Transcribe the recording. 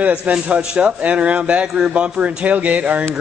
That's been touched up, and around back, rear bumper and tailgate are in